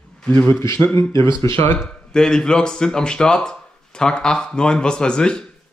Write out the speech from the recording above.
Video wird geschnitten, ihr wisst Bescheid. Daily Vlogs sind am Start. Tag 8, 9, was weiß ich.